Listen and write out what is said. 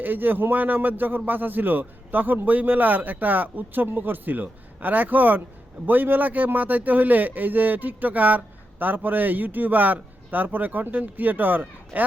এই যে হুমায়ুন আহমেদ যখন বাঁচা ছিল তখন বইমেলার একটা উৎসব মুখর ছিল, আর এখন বইমেলাকে মাতাইতে হইলে এই যে টিকটকার, তারপরে ইউটিউবার, তারপরে কন্টেন্ট ক্রিয়েটর।